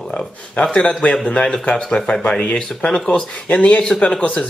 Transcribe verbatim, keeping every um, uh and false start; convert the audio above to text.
Love. After that, we have the Nine of Cups clarified by the Ace of Pentacles, and the Ace of Pentacles is